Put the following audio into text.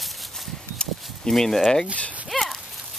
You mean the eggs? Yeah.